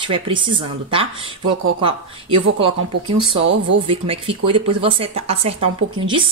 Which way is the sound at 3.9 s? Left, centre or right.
Centre.